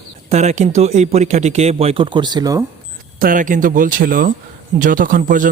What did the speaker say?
তারা কিন্তু এই পরীক্ষাটিকে বয়কট করছিল। তারা কিন্তু বলছিল যতক্ষণ পর্যন্ত